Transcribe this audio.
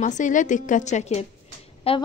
ilə diqqət çəkib.